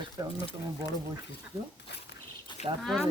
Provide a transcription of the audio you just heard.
একটা অন্যতম বড় বৈশিষ্ট্য। তারপরে।